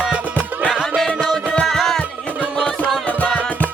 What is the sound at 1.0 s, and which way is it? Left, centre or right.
Music, centre.